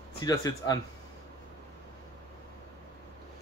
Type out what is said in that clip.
Zieh das jetzt an.